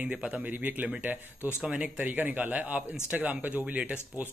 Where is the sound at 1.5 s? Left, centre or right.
Centre.